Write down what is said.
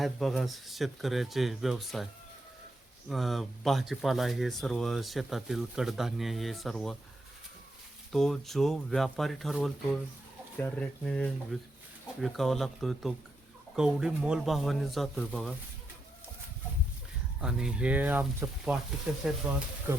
आहेत बघा शेतकऱ्याचे व्यवसाय. भाजीपाला हे सर्व शेतातील कडधान्य हे सर्व तो जो व्यापारी ठरवल तो त्या रेटने विकावा लागतोय. तो कवडी मोल भावाने जातोय बघा. आणि हे आमचं पाठी कसे आहेत बघा.